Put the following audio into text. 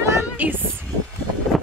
Is.